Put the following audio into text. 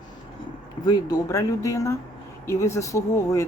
Ви добра людина і ви заслуговуєте.